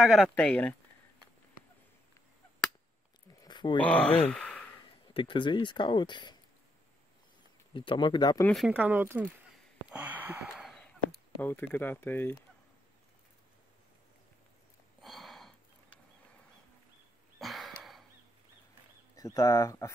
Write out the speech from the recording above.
A garateia, né? Foi, tá vendo? Tem que fazer isso com a outra. E toma cuidado pra não fincar na outra. A outra garateia aí. Você tá.